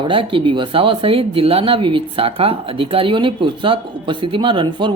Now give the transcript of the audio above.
કેબી વસાવા સહિત જિલ્લાના વિવિધ શાખા અધિકારીઓની પ્રોત્સાહક ઉપસ્થિતિમાં રન ફોર.